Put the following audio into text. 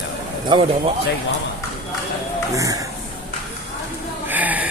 ဒါပေါ့ဒါပေါ့ ရိုက်သွားမှာ။